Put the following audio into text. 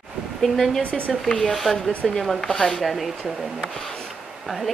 Tingnan niyo si Sofia pag gusto niya magpakarga ng itsura niya. Ah,